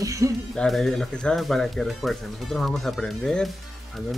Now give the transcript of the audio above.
Claro, los que saben para que refuercen. Nosotros vamos a aprender, al menos.